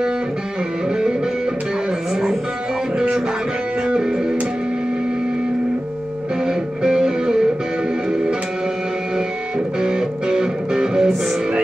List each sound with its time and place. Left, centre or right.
3.8 s music: right
6.4 s music: centre
9.8 s music: centre